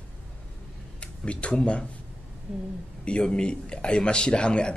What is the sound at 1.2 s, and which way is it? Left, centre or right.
Speech, left.